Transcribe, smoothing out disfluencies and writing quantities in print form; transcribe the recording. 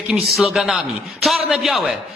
Jakimiś sloganami. Czarne, białe.